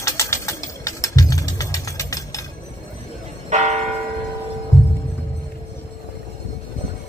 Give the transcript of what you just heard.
(no speech)